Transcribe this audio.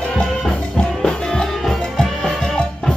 (no speech)